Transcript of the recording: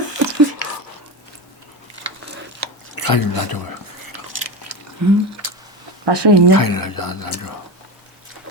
가위 좀 놔줘. 맛이 있네. 가위를 놔줘.